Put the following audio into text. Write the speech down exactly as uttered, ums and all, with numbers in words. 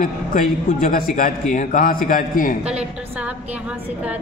कई कुछ जगह शिकायत की है, कहाँ शिकायत की है? कलेक्टर साहब के यहाँ शिकायत।